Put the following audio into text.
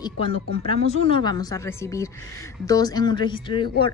Y cuando compramos uno vamos a recibir dos en un registro reward.